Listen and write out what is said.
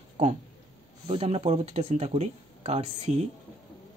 কম। যদি আমরা পরবর্তীটা চিন্তা করি, কার সি।